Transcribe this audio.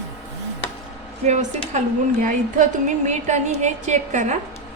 व्यवस्थित हलवून घ्या. इथं तुम्ही मीठ आणि हे चेक करा.